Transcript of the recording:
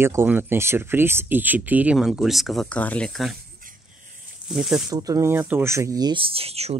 Комнатный сюрприз и 4 монгольского карлика. Где-то тут у меня тоже есть чудо.